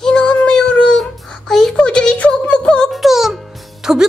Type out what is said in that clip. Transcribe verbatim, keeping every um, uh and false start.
İnanmıyorum. Ay kocayı çok mu korktun? Tabii.